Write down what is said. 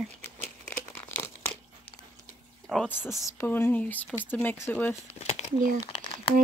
Oh, it's the spoon you're supposed to mix it with. Yeah.